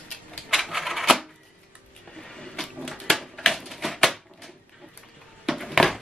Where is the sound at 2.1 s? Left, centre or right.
Centre.